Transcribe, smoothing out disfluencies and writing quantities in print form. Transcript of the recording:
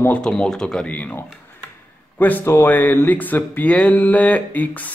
Molto molto carino. Questo è l'XPL X.